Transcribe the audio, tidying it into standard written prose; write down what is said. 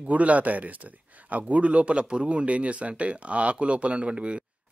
గూడులా తయారు చేస్తుంది. ఆ గూడు లోపల పురుగు ఉండి ఏం చేస్తుందంటే ఆ ఆకు లోపల ఉన్నటువంటి